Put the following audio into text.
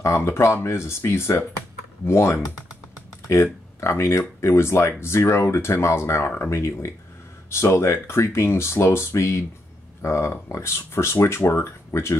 The problem is the SpeedStep 1, it was like 0 to 10 miles an hour immediately. So that creeping slow speed, like for switch work, which